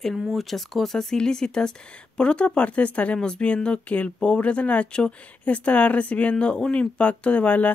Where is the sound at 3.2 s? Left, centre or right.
Left.